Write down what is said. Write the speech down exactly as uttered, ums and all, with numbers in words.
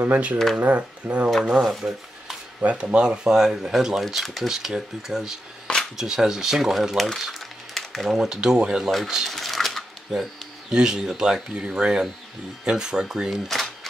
I mentioned it or not now or not, but we have to modify the headlights with this kit because it just has a single headlights, and I want the dual headlights that usually the Black Beauty ran, the infra green.